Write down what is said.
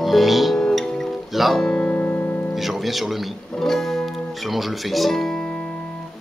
Mi, La, et je reviens sur le Mi. Seulement je le fais ici.